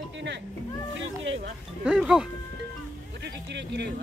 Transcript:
大丈夫か。お手手きれいきれいは。